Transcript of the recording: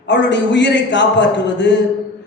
அவளுடைய உயிரை காப்பாற்றுவது.